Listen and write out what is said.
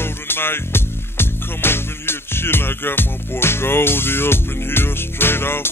Tonight. Come up in here chillin'. I got my boy Goldie up in here straight off.